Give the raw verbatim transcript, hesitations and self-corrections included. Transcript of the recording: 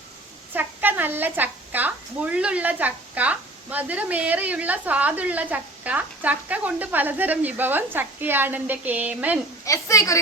ചക്ക നല്ല ചക്ക, മുള്ളുള്ള ചക്ക, മധുരമേറെയുള്ള സ്വാദുള്ള ചക്ക, ചക്ക കൊണ്ട് പലതരം വിഭവം, ചക്കയാണെന്റെ കേമൻ. എസ്.